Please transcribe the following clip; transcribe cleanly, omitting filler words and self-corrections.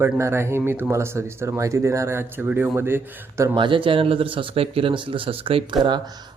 पडणार आहे, मी तुम्हाला सविस्तर माहिती देणार आहे आजच्या व्हिडिओमध्ये. तर माझ्या चॅनलला जर सबस्क्राईब केलं नसेल तर सबस्क्राईब करा.